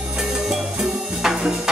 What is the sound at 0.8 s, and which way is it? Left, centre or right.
Music, centre.